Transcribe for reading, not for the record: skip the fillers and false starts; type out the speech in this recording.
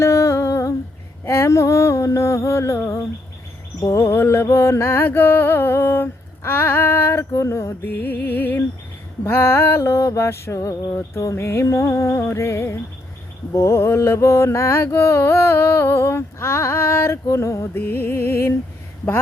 এমন হলো, বলবো না গো আর কোনো দিন ভালোবাসো তুমি মোরে, বলবো না গো আর কোনো দিন।